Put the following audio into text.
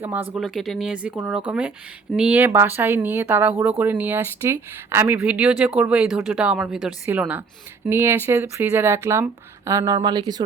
মাছগুলো কেটে নিয়েছি কোনো রকমে, নিয়ে বাসায় নিয়ে তাড়াহুড়ো করে নিয়ে আসছি। আমি ভিডিও যে করব এই ধৈর্যটা আমার ভিতর ছিল না। নিয়ে এসে ফ্রিজে রাখলাম, নর্মালি কিছু।